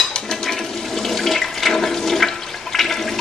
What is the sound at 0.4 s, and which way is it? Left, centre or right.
Toilet flush, centre.